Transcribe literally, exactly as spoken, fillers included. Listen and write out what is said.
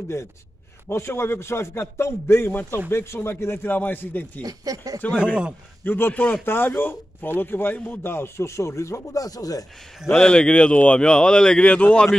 Dente. Mas o senhor vai ver que o senhor vai ficar tão bem, mas tão bem que o senhor não vai querer tirar mais esse dentinho. Você vai ver. E o doutor Otávio falou que vai mudar, o seu sorriso vai mudar, seu Zé. Olha a alegria do homem, ó. Olha a alegria do homem.